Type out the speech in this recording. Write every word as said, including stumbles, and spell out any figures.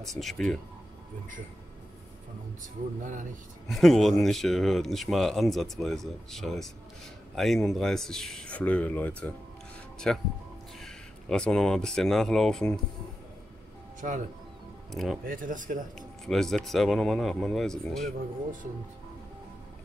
Das ist ein Spiel. Wünsche von uns wurden leider nicht. Wurden nicht erhört, nicht mal ansatzweise. Scheiße. einunddreißig Flöhe, Leute. Tja, lassen wir noch mal ein bisschen nachlaufen. Schade. Ja. Wer hätte das gedacht? Vielleicht setzt er aber noch mal nach, man weiß es nicht. Freude war groß und.